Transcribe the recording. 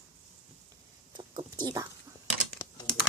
섞읍디다.